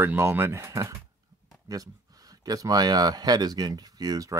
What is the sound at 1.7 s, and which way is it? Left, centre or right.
Speech, right.